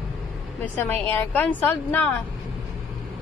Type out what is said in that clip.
Basta may aircon, solved na.